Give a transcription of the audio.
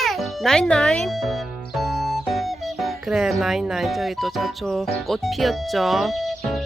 Nine nine. 그래, nine nine. 저기 또 잡초 꽃 피었죠.